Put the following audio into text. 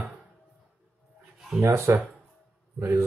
Мясо нарезаем.